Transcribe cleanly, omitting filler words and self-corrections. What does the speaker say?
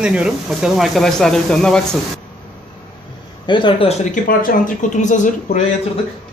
Deniyorum. Bakalım arkadaşlar da bir tadına baksın. Evet arkadaşlar, iki parça antrikotumuz hazır. Buraya yatırdık.